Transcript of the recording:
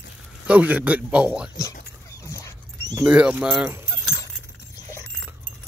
Who's a good boy? Yeah, man.